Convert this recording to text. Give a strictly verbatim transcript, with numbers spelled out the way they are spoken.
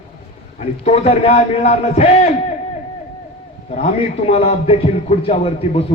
आणि तो जर न्याय मिळणार नसेल तर आम्ही तुम्हाला देखील खुर्च्यावरती बसू.